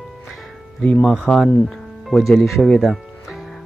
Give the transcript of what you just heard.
ریما خان وژل شوې ده.